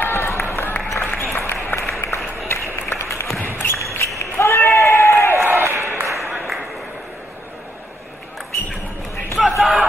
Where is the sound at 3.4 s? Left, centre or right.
Left.